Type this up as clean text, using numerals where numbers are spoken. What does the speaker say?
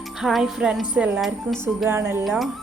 Hi friends, എല്ലാവർക്കും സുഖമാണല്ലോ?